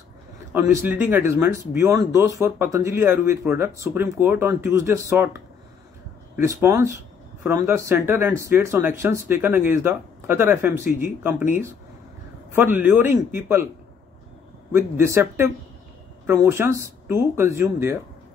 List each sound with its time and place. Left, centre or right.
0.5 s speech: centre
6.3 s speech: centre
14.7 s speech: centre